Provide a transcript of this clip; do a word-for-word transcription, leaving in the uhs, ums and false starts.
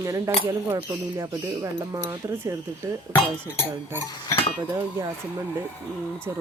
ഇങ്ങനെ ഉണ്ടാക്കിയാലും കുഴപ്പമൊന്നുമില്ല. അപ്പോൾ ഇത് വെള്ളം മാത്രം ചേർത്തിട്ട് കുഴച്ചെടുക്കാം കേട്ടോ. അപ്പോൾ ഇത് ഗ്യാസുമ്മുണ്ട് ചെറു.